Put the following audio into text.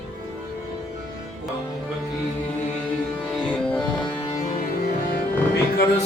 ફકીર.